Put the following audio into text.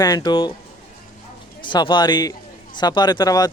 Safari, safari తర్వాత.